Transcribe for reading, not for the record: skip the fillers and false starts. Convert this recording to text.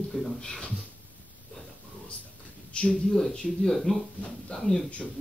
Там. Это просто, что делать, что делать? Ну, там мне что,